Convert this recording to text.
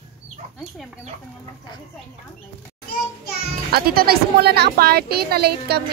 At ito, nagsimula na ang party. Na late kami.